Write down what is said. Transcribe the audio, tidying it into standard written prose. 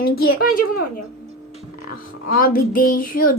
Bence bunu oynayalım. Ah, abi değişiyor.